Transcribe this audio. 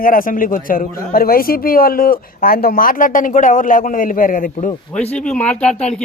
గారు అసెంబ్లీకి వచ్చారు. మరి వైసీపీ వాళ్ళు ఆయనతో మాట్లాడటానికి కూడా ఎవరు లేకుండా వెళ్ళిపోయారు కదా ఇప్పుడు. వైసీపీ మాట్లాడటానికి.